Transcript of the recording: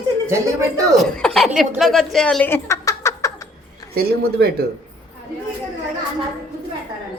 చెల్లికి పెట్టు. లిఫ్ట్లోకి వచ్చేయాలి. చెల్లికి ముద్దు పెట్టు.